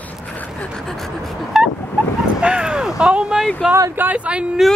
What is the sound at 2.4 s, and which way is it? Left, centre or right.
Bow-wow, centre.